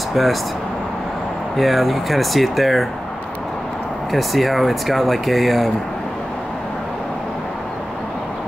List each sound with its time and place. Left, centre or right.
0.1 s speech: centre
1.6 s speech: centre
4.1 s speech: centre